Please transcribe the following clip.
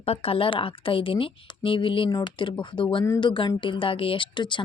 Colour ಹಾಕ್ತಾಯಿದ್ದೀನಿ. ನೀವಿಲ್ಲಿ ನೋಡ್ತಿರಬಹುದು, ಒಂದು ಗಂಟಿಲ್ದಾಗೆ ಎಷ್ಟು.